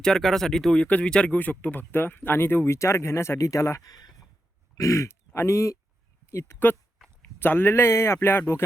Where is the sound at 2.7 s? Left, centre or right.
Left.